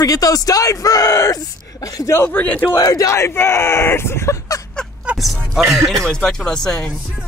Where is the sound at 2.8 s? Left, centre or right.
Left.